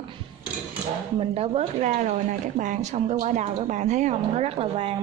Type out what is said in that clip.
Mình đã vớt ra rồi nè các bạn. Xong cái quả đào các bạn thấy không, nó rất là vàng.